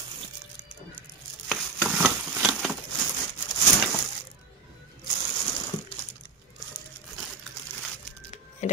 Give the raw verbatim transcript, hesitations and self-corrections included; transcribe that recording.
And